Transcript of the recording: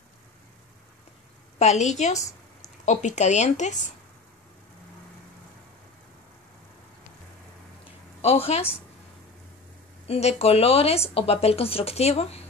Palillos o picadientes. Hojas de colores o papel constructivo.